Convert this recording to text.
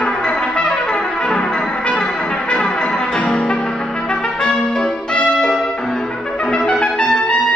(no speech)